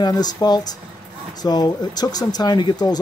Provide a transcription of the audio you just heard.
On this fault. So it took some time to get those.